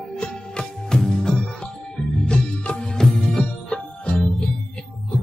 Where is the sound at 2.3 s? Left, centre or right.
Left.